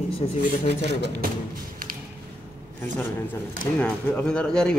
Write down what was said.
Sensitivitas sensor, Pak. Sensor, sensor. Ini nah, apa yang taruh jari?